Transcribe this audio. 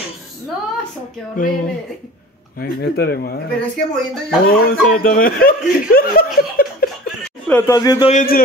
No, eso qué horrible. Ay, métale más. Pero es que moviendo yo. No, se lo está haciendo bien, sino